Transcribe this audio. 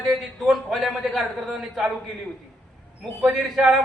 ती दोन खोल्यामध्ये गारटकरांनी चालू केली होती. मुकबधीर शाळा.